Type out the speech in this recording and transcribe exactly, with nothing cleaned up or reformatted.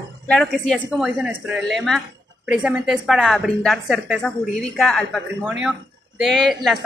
Claro que sí, así como dice nuestro lema, precisamente es para brindar certeza jurídica al patrimonio de las